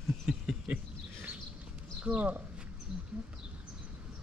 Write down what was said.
Go.